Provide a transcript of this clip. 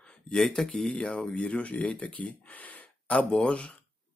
Є й такі, я вірю, що є й такі. Або ж